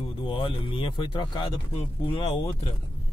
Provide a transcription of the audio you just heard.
Do óleo minha foi trocada por uma outra.